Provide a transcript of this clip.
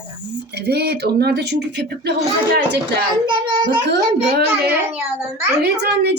Evet, onlar da çünkü köpüklü havuza gelecekler. Ben de böyle Bakın böyle. Evet anneciğim.